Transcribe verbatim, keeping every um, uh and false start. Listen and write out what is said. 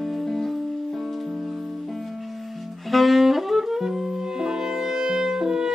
(no speech)